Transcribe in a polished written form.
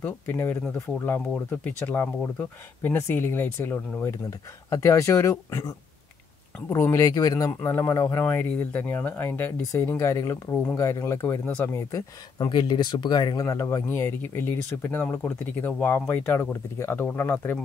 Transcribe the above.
പിന്നെ വരുന്നത് food lamp കൊടുത്തു, പിക്ചർ ലാമ്പ് കൊടുത്തു, പിന്നെ സീലിംഗ് ലൈറ്റ്സുകൾ വരുന്നുണ്ട്. അത്യാവശ്യം ഒരു റൂമിലേക്ക് വരുന്ന നല്ല മനോഹരമായ രീതിയിൽ തന്നെയാണ് അതിന്റെ ഡിസൈനും കാര്യങ്ങളും റൂമും കാര്യങ്ങളൊക്കെ വരുന്ന സമയത്ത് നമുക്ക് LED strip കാര്യങ്ങൾ നല്ല ഭംഗിയായിരിക്കും. LED സ്ട്രിപ്പിന്റെ നമ്മൾ കൊടുത്തിരിക്കുന്നത് വാം വൈറ്റാണ് കൊടുത്തിരിക്കുന്നത്. അതുകൊണ്ടാണ് അത്രയും.